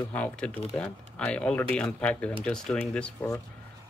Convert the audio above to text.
How to do that. I already unpacked it. I'm just doing this for